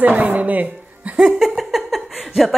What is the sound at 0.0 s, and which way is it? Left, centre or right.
Music, right.